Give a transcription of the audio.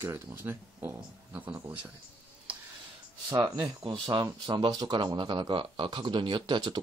けられてますね。お、なかなかおしゃれ。さあね、このサンバーストカラーもなかなか角度によってはちょっと。